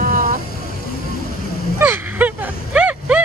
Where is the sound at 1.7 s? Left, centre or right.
Centre.